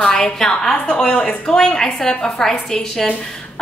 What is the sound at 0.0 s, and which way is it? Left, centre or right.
A woman's voice, centre.